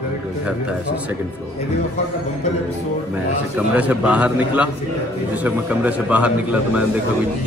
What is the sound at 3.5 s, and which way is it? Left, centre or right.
A man's voice, centre.